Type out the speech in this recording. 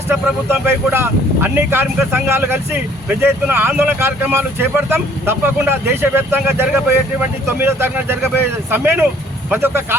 రాష్ట్ర ప్రభుత్వంపై కూడా అన్ని కార్మిక సంఘాలు కలిసి పెద్ద ఎత్తున ఆందోళన కార్యక్రమాలు చేపడతాం. తప్పకుండా దేశవ్యాప్తంగా జరగబోయేటువంటి 9వ తారీఖున జరగబోయే సమ్మెను ప్రతి ఒక్క.